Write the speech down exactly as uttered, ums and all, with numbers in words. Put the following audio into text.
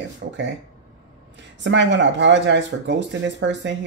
Okay. Somebody wanna apologize for ghosting this person here.